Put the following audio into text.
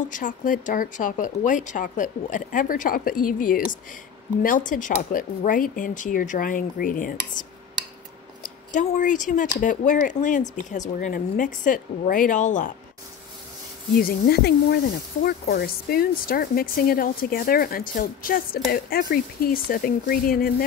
Chocolate, dark chocolate, white chocolate, whatever chocolate you've used, melted chocolate right into your dry ingredients. Don't worry too much about where it lands because we're going to mix it right all up. Using nothing more than a fork or a spoon, start mixing it all together until just about every piece of ingredient in there.